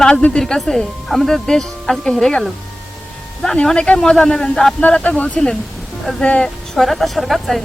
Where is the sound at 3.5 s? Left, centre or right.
Centre.